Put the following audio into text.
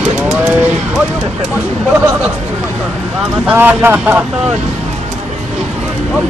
Okay. Baka matanggal yung button.